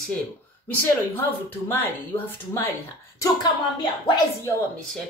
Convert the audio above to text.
Michelle, you have to marry, you have to marry her. Tukamwambia wezi oa Michelle.